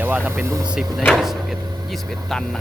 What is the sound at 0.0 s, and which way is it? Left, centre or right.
Speech, right.